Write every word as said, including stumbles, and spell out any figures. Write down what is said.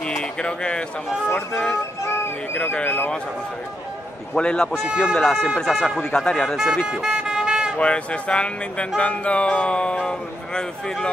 Y creo que estamos fuertes y creo que lo vamos a conseguir. ¿Y cuál es la posición de las empresas adjudicatarias del servicio? Pues están intentando reducir.